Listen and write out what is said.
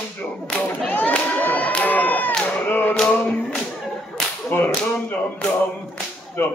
Dum dum dum dum dum dum dum.